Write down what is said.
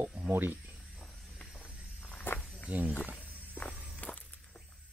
森神社。